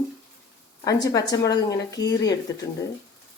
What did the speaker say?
5 പച്ചമുളക് ഇങ്ങനെ കീറിയെടുത്തിട്ടുണ്ട്.